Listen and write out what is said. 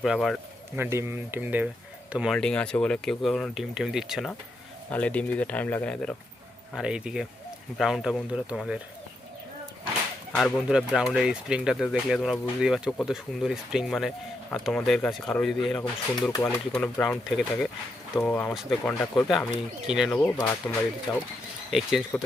আবার ডিম টিম দেবে। তো মল্টিং আছে বলে কেউ কেউ কোনো ডিম টিম দিচ্ছে না, নাহলে ডিম দিতে টাইম লাগে না এদেরও। আর এইদিকে ব্রাউনটা বন্ধুরা তোমাদের, আর বন্ধুরা ব্রাউনের স্প্রিংটাতে দেখলে তোমরা বুঝতেই পারছো কত সুন্দর স্প্রিং মানে। আর তোমাদের কাছে কারো যদি এরকম সুন্দর কোয়ালিটির কোনো ব্রাউন থেকে থাকে তো আমার সাথে কন্ট্যাক্ট করবে, আমি কিনে নেবো, বা তোমরা যদি চাও এক্সচেঞ্জ করতে।